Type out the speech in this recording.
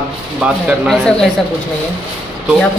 बात करना है, ऐसा कुछ नहीं है। तो।